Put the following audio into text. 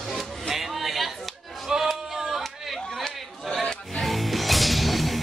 And Oh, great, great.